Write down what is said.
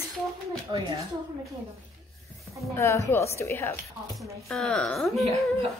Oh yeah. Who else do we have? Yeah.